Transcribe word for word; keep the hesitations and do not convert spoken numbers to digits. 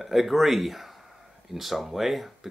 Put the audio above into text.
Agree in some way.